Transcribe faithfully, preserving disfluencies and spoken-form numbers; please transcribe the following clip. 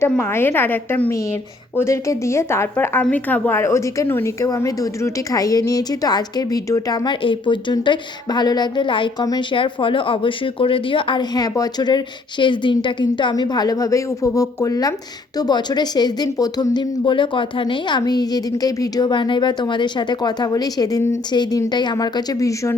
মায়ের আর একটা মেয়ের, ওদেরকে দিয়ে তারপর আমি খাবো। আর ওদিকে ননিকেও আমি দুধ রুটি খাইয়ে নিয়েছি। তো আজকের ভিডিওটা আমার এই পর্যন্তই। ভালো লাগলে like, comment, share, follow অবশ্যই করে দিও। আর হ্যাঁ, বছরের শেষ দিনটা কিন্তু আমি ভালোভাবেই উপভোগ করলাম। তো বছরের শেষ দিন প্রথম দিন বলে কথা নেই, আমি যেদিনকেই ভিডিও বানাই বা তোমাদের সাথে কথা বলি সেদিন সেই দিনটাই আমার কাছে ভীষণ।